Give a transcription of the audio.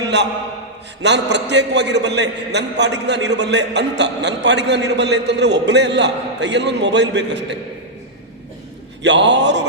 ಇಲ್ಲ, ನಾನು ಪ್ರತ್ಯೇಕವಾಗಿರಬಲ್ಲೆ, ನನ್ನ ಪಾಡಿಗೆ ನಾನು ಇರಬಲ್ಲೆ ಅಂತ. ನನ್ನ ಪಾಡಿಗೆ ನಾನು ಇರಬಲ್ಲೆ ಅಂತಂದ್ರೆ ಒಬ್ಬನೇ ಅಲ್ಲ, ಕೈಯಲ್ಲೊಂದು ಮೊಬೈಲ್ ಬೇಕಷ್ಟೆ. ಯಾರು.